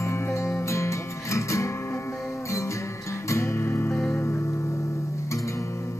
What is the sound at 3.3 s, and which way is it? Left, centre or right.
Music, left.